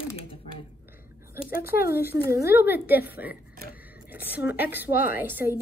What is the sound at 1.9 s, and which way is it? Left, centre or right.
A woman's voice, centre.